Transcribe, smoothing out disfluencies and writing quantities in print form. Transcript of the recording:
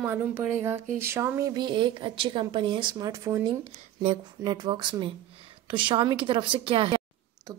मालूम पड़ेगा कि Xiaomi भी एक अच्छी कंपनी है स्मार्टफोनिंग नेटवर्क्स में। तो Xiaomi की तरफ से क्या है, तो।